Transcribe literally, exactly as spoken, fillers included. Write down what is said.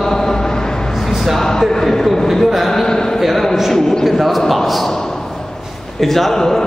Si sa perché il conte Gorani era un sciur che andava a spasso e già allora.